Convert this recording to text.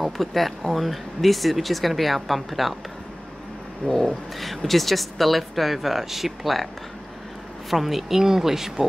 I'll put that on this, which is going to be our bump it up wall, which is just the leftover shiplap from the English board.